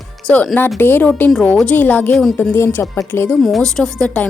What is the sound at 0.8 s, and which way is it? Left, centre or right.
Speech, left.